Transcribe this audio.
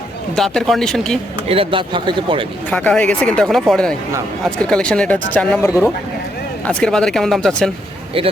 দাঁতের কন্ডিশন কি? এটা দাঁত ফাঁক হয়েছে, পড়েনি। ফাঁকা হয়ে গেছে কিন্তু এখনো পড়ে নাই। না। আজকের কালেকশন এটা হচ্ছে 4 নম্বর গরু। আজকের বাজারে কেমন দাম চাচ্ছেন? এটা?